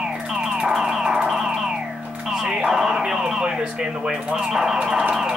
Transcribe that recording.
See, I want to be able to play this game the way it wants me to play it.